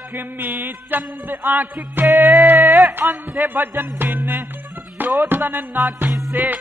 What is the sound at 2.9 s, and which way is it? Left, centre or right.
Speech, right.